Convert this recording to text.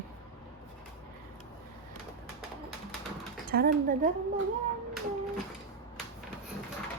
잘한다, 잘한다, 잘한다.